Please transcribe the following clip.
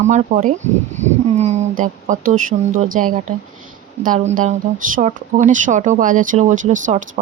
নামার পরে দেখো কত সুন্দর জায়গাটা, দারুণ দারুণ দারুণ। শর্ট, ওখানে শর্টও পাওয়া যাচ্ছিলো, বলছিলো শর্টস।